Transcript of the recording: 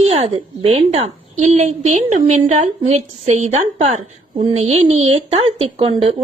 முடியாது, வேண்டாம். இல்லை, வேண்டும் என்றால் முயற்சி செய்தான் பார். உன்னையே நீயே தாழ்த்திக் கொண்டு.